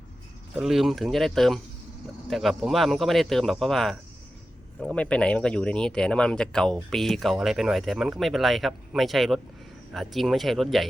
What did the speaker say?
จนลืมถึงจะได้เติม แต่กับผมว่ามันก็ไม่ได้เติมหรอกเพราะว่า มันก็ไม่ไปไหนมันก็อยู่ในนี้ แต่น้ำมันมันจะเก่าปีเก่าอะไรไปหน่อย แต่มันก็ไม่เป็นไรครับ ไม่ใช่รถ จริงไม่ใช่รถใหญ่